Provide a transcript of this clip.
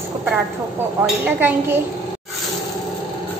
इसको पराठों को ऑयल लगाएंगे।